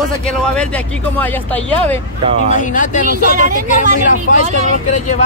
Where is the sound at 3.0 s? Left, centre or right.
Right.